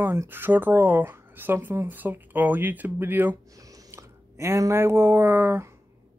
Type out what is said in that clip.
On Twitter or something, or YouTube video, and I will.